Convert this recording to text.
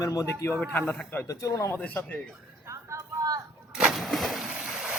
মধ্যে কিভাবে ঠান্ডা থাকতে হয়। তো চলুন আমাদের সাথে।